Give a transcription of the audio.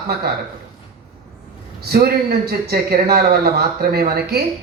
ఆత్మకారకుడు. సూర్యుడి నుంచి వచ్చే కిరణాల వల్ల మాత్రమే మనకి